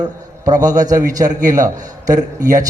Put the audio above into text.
प्रभागाचा विचार केला तर याच्या.